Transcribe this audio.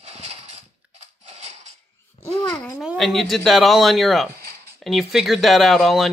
And you did that all on your own. And you figured that out all on